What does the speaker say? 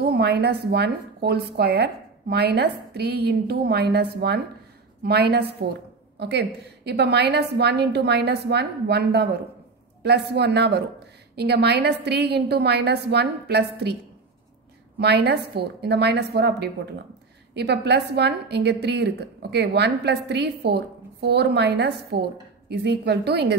Minus 1 whole square minus 3 into minus 1 minus 4. Okay, இப்போ minus 1 into minus 1 1 தான் வரும், plus 1 வரும். இங்கே minus 3 into minus 1 plus 3 minus 4. இந்த minus 4 அப்படியே போட்டுடலாம். இப்போ plus 1 இங்கே 3 இருக்குது. Okay, 1 plus 3 4, 4 minus 4 is equal to இங்கே.